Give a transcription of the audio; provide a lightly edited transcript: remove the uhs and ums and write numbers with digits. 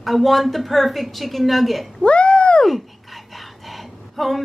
I want the perfect chicken nugget. Woo! I think I found it.